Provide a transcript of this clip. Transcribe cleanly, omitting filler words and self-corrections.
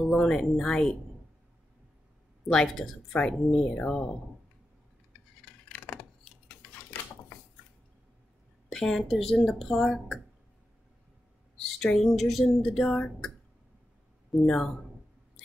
Alone at night. Life doesn't frighten me at all. Panthers in the park? Strangers in the dark? No.